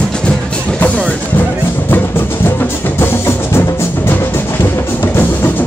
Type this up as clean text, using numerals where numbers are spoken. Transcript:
Sorry.